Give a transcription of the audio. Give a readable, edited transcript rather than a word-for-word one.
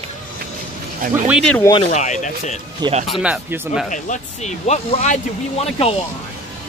We did one ride, that's it. Yeah. Here's the map, here's the map. Okay, let's see. What ride do we want to go on?